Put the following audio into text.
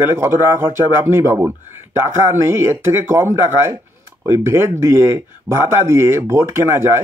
গেলে কত টাকা খরচা হবে আপনিই ভাবুন। টাকা নেই, এর থেকে কম টাকায় ওই ভেট দিয়ে ভাতা দিয়ে ভোট কেনা যায়।